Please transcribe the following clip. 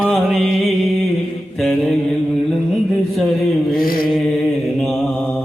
தரையில் விழுந்து சரிவேனா.